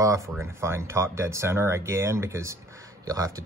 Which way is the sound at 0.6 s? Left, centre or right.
Centre.